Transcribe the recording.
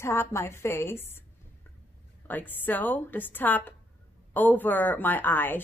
Tap my face like so. Just tap over my eye.